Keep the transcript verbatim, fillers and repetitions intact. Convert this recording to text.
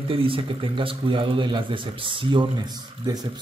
Te dice que tengas cuidado de las decepciones, decepciones.